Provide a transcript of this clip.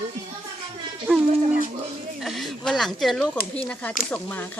วันหลังเจอลูกของพี่นะคะ จะส่งมาค่ะ